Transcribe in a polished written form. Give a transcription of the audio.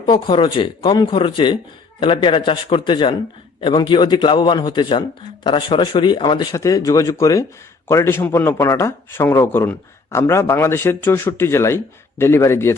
অল্প খরচে, কম খরচে তেলাপিয়াটা চাষ করতে চান এবং কি অধিক লাভবান হতে চান, তারা সরাসরি আমাদের সাথে যোগাযোগ করে কোয়ালিটি সম্পন্ন পোনাটা সংগ্রহ করুন। আমরা বাংলাদেশের 64 জেলায় ডেলিভারি দিয়ে।